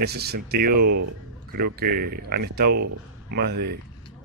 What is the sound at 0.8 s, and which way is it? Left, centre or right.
Speech, right.